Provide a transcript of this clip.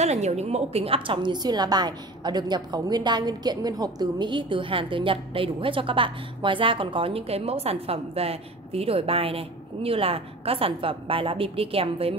Rất là nhiều những mẫu kính áp tròng nhìn xuyên lá bài được nhập khẩu nguyên đai, nguyên kiện, nguyên hộp từ Mỹ, từ Hàn, từ Nhật, đầy đủ hết cho các bạn. Ngoài ra còn có những cái mẫu sản phẩm về ví đổi bài này, cũng như là các sản phẩm bài lá bịp đi kèm với.